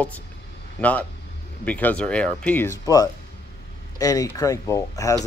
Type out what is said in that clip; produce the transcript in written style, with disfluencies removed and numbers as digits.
Not because they're ARPs, but any crank bolt has